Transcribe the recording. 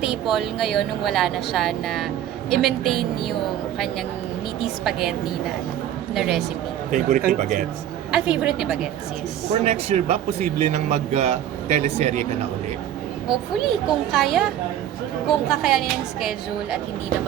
Staple ngayon nung wala na siya na i-maintain yung kanyang meaty spaghetti na recipe. Favorite ni Bagets. Ay, favorite ni Bagets, yes. For next year ba, posible nang mag-teleserye ka na uli? Hopefully, kung kaya. Kung kakayanin ang schedule at hindi naman.